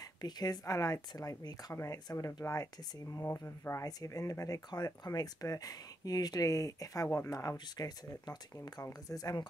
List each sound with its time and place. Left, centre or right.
0.0 s speech: left
3.8 s speech: left
7.5 s speech: left